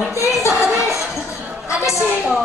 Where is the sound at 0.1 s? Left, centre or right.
Left.